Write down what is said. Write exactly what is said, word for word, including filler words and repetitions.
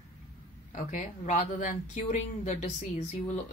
Okay, rather than curing the disease, you will